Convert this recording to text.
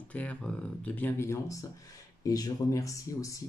De bienveillance. Et je remercie aussi.